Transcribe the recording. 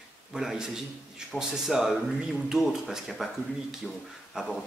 Voilà, il s'agit, je pense que c'est ça, lui ou d'autres, parce qu'il n'y a pas que lui qui ont abordé.